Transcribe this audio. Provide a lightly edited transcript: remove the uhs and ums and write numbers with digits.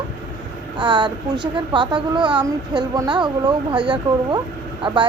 আর পুঁই শাকের পাতাগুলো আমি ফেলবো না, ওগুলোও ভাজা করব। আর।